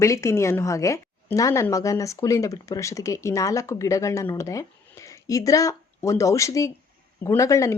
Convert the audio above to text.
ಬೆಳಿತೀನಿ ಅನ್ನೋ ಹಾಗೆ. ನಾನು ನನ್ನ ಮಗನ ಸ್ಕೂಲಿಂದ ಬಿಟ್ಟು ಬರೋಷ್ಟೊತ್ತಿಗೆ ಈ 4 ಗಿಡಗಳನ್ನ ನೋಡಿದೆ. ಇದರ ಒಂದು ಔಷಧಿ ಗುಣಗಳನ್ನ.